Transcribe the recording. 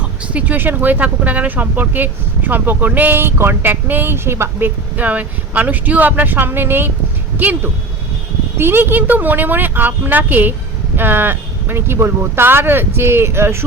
situation হয়ে থাকুক না কেন, সম্পর্ক নেই, কন্ট্যাক্ট নেই, সেই মানুষটিও আপনার সামনে নেই, কিন্তু তিনি কিন্তু মনে মনে আপনাকে মানে কি বলবো, তার যে